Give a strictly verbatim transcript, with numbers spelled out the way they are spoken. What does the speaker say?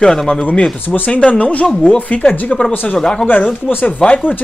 Meu amigo Mito, se você ainda não jogou, fica a dica pra você jogar, que eu garanto que você vai curtir.